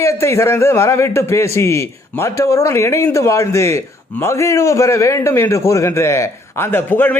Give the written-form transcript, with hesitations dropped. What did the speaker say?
இதயத்தை திறந்து மனவிட்டு பேசி மற்றவருடன் இணைந்து வாழ்ந்து மகிழ்வு பெற வேண்டும் என்று கூறுகின்ற அந்த புகழ்.